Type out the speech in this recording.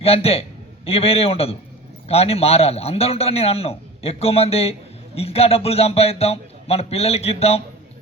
ఇక అంతే, ఇక వేరే ఉండదు. కానీ మారాలి. అందరూ ఉంటారని నేను అన్ను. ఎక్కువ మంది ఇంకా డబ్బులు సంపాదిద్దాం, మన పిల్లలకి ఇద్దాం.